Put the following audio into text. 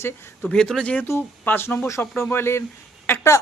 তো ভেতরে যেহেতু 5 নম্বর স্বপ্নময় লেন একটা।